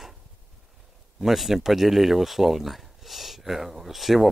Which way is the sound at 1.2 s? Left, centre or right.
Centre.